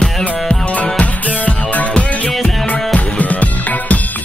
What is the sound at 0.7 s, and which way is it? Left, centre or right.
Music, left.